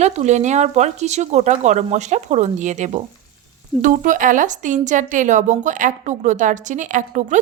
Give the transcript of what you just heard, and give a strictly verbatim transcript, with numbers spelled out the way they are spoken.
তুলে নেওয়ার পর কিছু গোটা গরম মশলা ফোড়ন দিয়ে দেব। দুটো এলাচ, তিন চারটে লবঙ্গ, এক টুকরো দারচিনি, এক টুকরো।